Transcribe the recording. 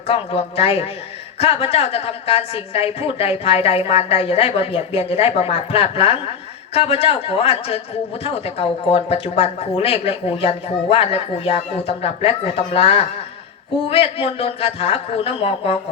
ก้องดวงใจ ข้าพเจ้าจะทำการสิ่งใดพูดใดภายใดมารใดอย่าได้บาเบียดเบียนอย่าได้ประมาทพลาดพลั้ง ข้าพเจ้าขออัญเชิญครูผู้เฒ่าแต่เก่าก่อนปัจจุบันครูเลขและครูยันครูว่านและครูยาครูตำรับและครูตำรา ครูเวทมนต์ดลคาถาครูนมกข.